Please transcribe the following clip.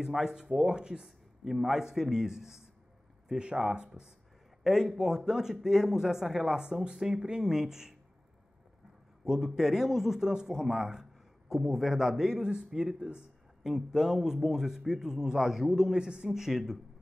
Mais fortes e mais felizes. Fecha aspas. É importante termos essa relação sempre em mente. Quando queremos nos transformar como verdadeiros espíritas, então os bons espíritos nos ajudam nesse sentido.